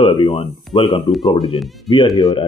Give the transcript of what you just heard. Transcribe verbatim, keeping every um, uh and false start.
Hello everyone, welcome to Propertygen. We are here at